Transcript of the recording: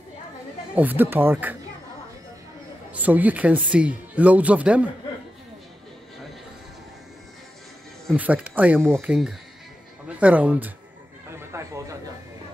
of the park, so you can see loads of them. In fact, I am walking around.